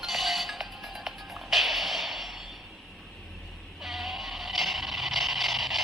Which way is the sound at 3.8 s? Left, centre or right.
Centre.